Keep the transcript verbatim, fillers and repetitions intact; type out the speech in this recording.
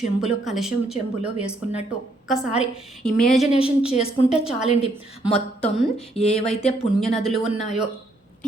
చెంబులో, కలశం చెంబులో వేసుకున్నట్టు ఒక్కసారి ఇమేజినేషన్ చేసుకుంటే చాలండి. మొత్తం ఏవైతే పుణ్యనదులు ఉన్నాయో.